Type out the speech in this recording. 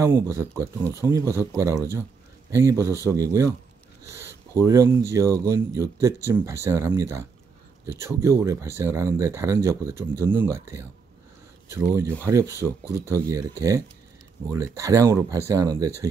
팽나무버섯과 또는 송이버섯과라고 그러죠. 팽이버섯 속이고요. 보령 지역은 요때쯤 발생을 합니다. 초겨울에 발생을 하는데 다른 지역보다 좀 늦는 것 같아요. 주로 이제 활엽수, 구루터기에 이렇게 원래 다량으로 발생하는데 저희